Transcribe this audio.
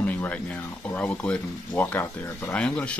Right now, or I would go ahead and walk out there, but I am going to show.